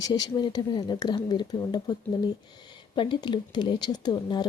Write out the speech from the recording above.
విశేషమైనటువంటి అనుగ్రహం వీరిపై ఉండబోతుందని పండితులు తెలియజేస్తూ ఉన్నారు.